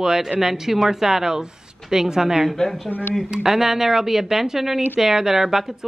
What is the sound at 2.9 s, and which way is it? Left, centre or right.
Speech, right.